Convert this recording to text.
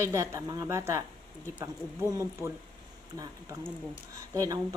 That ang mga bata gipang-ubo man pod na ipang-ubo. Then ang.